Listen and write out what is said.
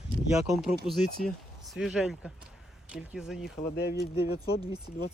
Як вам пропозиція? Свіженька. Тільки заїхала 9900, 220.